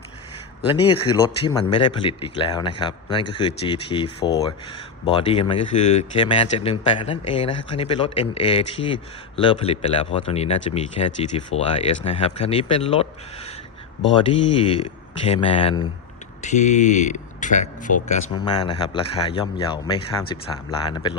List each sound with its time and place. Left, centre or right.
1.1 s speech: centre